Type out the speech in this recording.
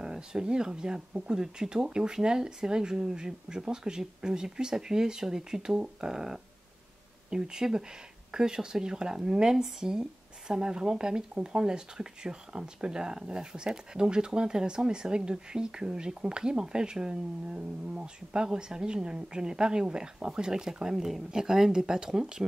ce livre via beaucoup de tutos. Et au final, c'est vrai que je pense que je me suis plus appuyée sur des tutos YouTube que sur ce livre-là, même si ça m'a vraiment permis de comprendre la structure un petit peu de la chaussette. Donc j'ai trouvé intéressant, mais c'est vrai que depuis que j'ai compris, en fait je ne m'en suis pas resservie, je ne l'ai pas réouvert. Bon, après c'est vrai qu'il y a quand même des patrons qui